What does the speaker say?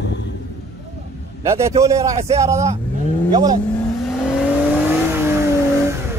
ناديتوا لي راعي السيارة ذا يا ولد.